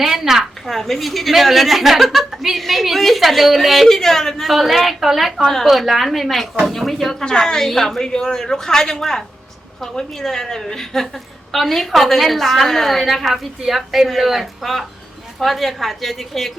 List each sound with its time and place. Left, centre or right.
0.0 s a woman's voice: centre